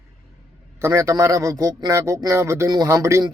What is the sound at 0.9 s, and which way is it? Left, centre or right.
Speech, right.